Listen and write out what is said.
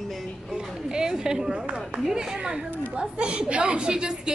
Amen. You didn't like really bless it. No, she just.